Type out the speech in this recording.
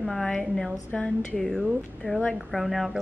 My nails done too. They're like grown out.